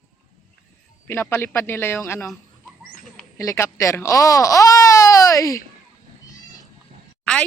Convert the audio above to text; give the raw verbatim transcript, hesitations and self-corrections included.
Pinapalipad nila yung ano, helicopter. Oh, oy!